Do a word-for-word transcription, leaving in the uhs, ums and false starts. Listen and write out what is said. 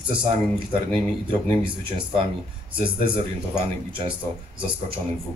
Sukcesami militarnymi i drobnymi zwycięstwami ze zdezorientowanym i często zaskoczonym.